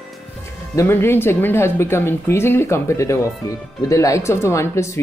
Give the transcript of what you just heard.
The mid-range segment has become increasingly competitive of late, with the likes of the OnePlus 3